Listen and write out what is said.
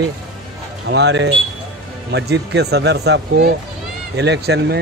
हमारे मस्जिद के सदर साहब को इलेक्शन में।